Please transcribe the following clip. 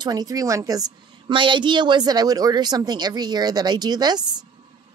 23 one, because my idea was that I would order something every year that I do this.